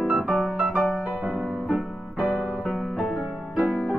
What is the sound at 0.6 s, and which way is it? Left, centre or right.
Music, centre.